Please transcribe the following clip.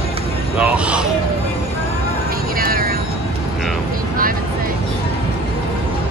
Oh. Hanging out around 5 and 6.